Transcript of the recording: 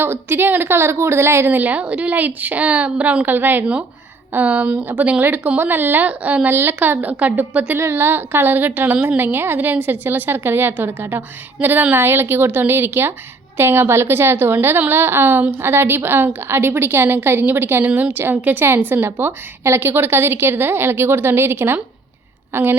ഒത്തിരി അങ്ങോട്ട് കളർ കൂടുതലായിരുന്നില്ല, ഒരു ലൈറ്റ് ബ്രൗൺ കളറായിരുന്നു. അപ്പോൾ നിങ്ങൾ എടുക്കുമ്പോൾ നല്ല നല്ല കടുപ്പത്തിലുള്ള കളർ കിട്ടണം എന്നുണ്ടെങ്കിൽ അതിനനുസരിച്ചുള്ള ശർക്കര ചേർത്ത് കൊടുക്കുക കേട്ടോ. എന്നിട്ട് നന്നായി ഇളക്കി കൊടുത്തുകൊണ്ടേ ഇരിക്കുക. തേങ്ങാപ്പാലൊക്കെ ചേർത്തുകൊണ്ട് നമ്മൾ അത് അടി പിടിക്കാനും കരിഞ്ഞു പിടിക്കാനൊന്നും ഒക്കെ ചാൻസ് ഉണ്ട്. അപ്പോൾ ഇളക്കി കൊടുക്കാതിരിക്കരുത്, ഇളക്കി കൊടുത്തുകൊണ്ടേ ഇരിക്കണം. അങ്ങനെ.